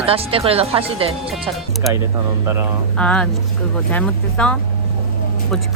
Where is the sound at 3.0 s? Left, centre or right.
Centre.